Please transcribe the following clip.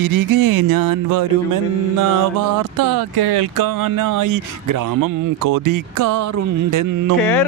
തിരികെ ഞാൻ വരുമെന്ന വാർത്ത കേൾക്കാനായി ഗ്രാമം കൊതിക്കാറുണ്ടെന്നും.